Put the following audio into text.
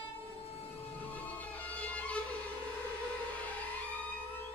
(no speech)